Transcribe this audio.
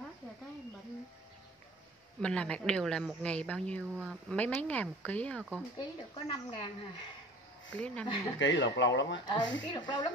Hết rồi tới em bệnh. Mình làm hạt điều là một ngày bao nhiêu, mấy mấy ngàn một ký hả cô? Một ký được có 5 ngàn à. Ký 5 ngàn. Ký lột lâu lắm á. Ờ, ký lột lâu lắm.